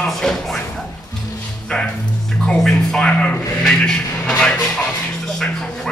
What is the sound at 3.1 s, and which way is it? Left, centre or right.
Speech, centre.